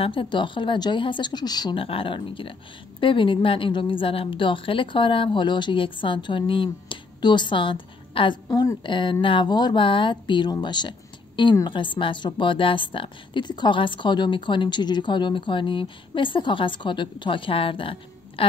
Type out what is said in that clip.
سمت داخل و جایی هستش که رو شونه قرار می‌گیره. ببینید من این رو می‌ذارم داخل کارم، حول و حوش 1.5 سانت 2 سانت از اون نوار باید بیرون باشه. این قسمت رو با دستم، دیدید کاغذ کادو می‌کنیم، چجوری کادو می‌کنیم؟ مثل کاغذ کادو تا کردن.